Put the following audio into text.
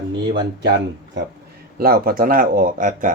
วันนี้วันจันทร์ครับ ลาวพัฒนาออกอากาศ